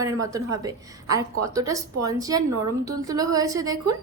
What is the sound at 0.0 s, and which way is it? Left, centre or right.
A woman's voice, centre.